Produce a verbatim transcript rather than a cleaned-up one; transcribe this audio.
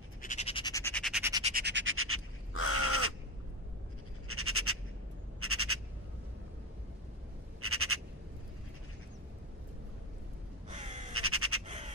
(no speech)